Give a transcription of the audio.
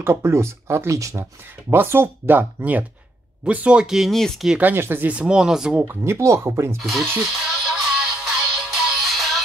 Плюс. Отлично. Басов, да, нет. Высокие, низкие, конечно, здесь монозвук. Неплохо, в принципе, звучит.